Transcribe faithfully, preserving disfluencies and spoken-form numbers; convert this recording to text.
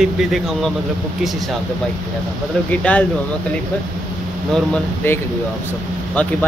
Clip भी दिखाऊंगा, मतलब को किस हिसाब से बाइक खड़ा था, मतलब कि डाल दूंगा मैं क्लिप नॉर्मल, देख लियो आप सब। बाकी।